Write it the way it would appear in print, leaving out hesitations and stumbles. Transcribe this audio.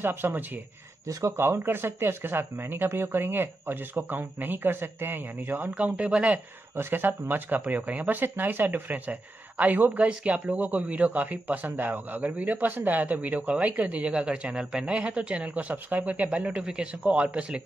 आप समझिए, जिसको काउंट कर सकते हैं उसके साथ मैनी का प्रयोग करेंगे और जिसको काउंट नहीं कर सकते हैं यानी जो अनकाउंटेबल है उसके साथ मच का प्रयोग करेंगे। बस इतना ही सा डिफरेंस है। I hope guys कि आप लोगों को वीडियो काफ़ी पसंद आया होगा। अगर वीडियो पसंद आया तो वीडियो को लाइक कर दीजिएगा। अगर चैनल पर नए हैं तो चैनल को सब्सक्राइब करके बेल नोटिफिकेशन को ऑल पर सेलेक्ट।